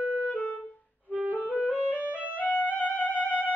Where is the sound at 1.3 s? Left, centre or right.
Left.